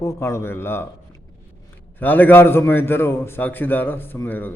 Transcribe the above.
ಕಾಣುವುದಿಲ್ಲ. ಸಾಲಗಾರ ಸುಮ್ಮನೆ ಇದ್ದರೂ ಸಾಕ್ಷಿದಾರ ಸುಮ್ಮನೆ ಇರುವುದಿಲ್ಲ.